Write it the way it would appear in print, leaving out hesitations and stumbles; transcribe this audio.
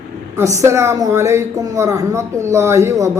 അസ്സലാമു അലൈക്കും വറഹ്മത്തുള്ളാഹി.